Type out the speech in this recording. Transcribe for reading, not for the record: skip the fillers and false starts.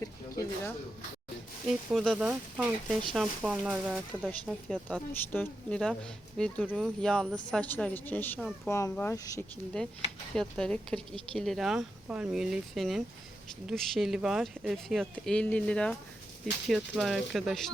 42 lira. Evet, burada da Pantene şampuanlar var arkadaşlar. Fiyatı 64 lira ve duru yağlı saçlar için şampuan var. Şu şekilde fiyatları 42 lira. Palmolive'nin duş jeli var. Fiyatı 50 lira bir fiyatı var arkadaşlar.